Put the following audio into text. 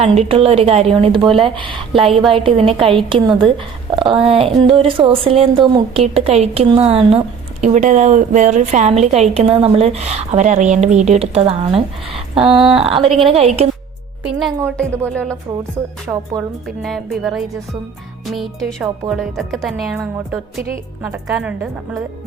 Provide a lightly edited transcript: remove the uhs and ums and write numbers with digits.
കണ്ടിട്ടുള്ള ഒരു കാര്യമാണ് ഇതുപോലെ ലൈവായിട്ട് ഇതിനെ കഴിക്കുന്നത്. എന്തോ ഒരു സോസിൽ എന്തോ മുക്കിയിട്ട് കഴിക്കുന്നതാണ്. ഇവിടെ വേറൊരു ഫാമിലി കഴിക്കുന്നത് നമ്മൾ അവരറിയേണ്ട വീഡിയോ എടുത്തതാണ്. അവരിങ്ങനെ കഴിക്കുന്നു. പിന്നെ അങ്ങോട്ട് ഇതുപോലെയുള്ള ഫ്രൂട്ട്സ് ഷോപ്പുകളും പിന്നെ ബിവറേജസും മീറ്റ് ഷോപ്പുകളും ഇതൊക്കെ തന്നെയാണ്. അങ്ങോട്ട് ഒത്തിരി നടക്കാനുണ്ട്. നമ്മൾ.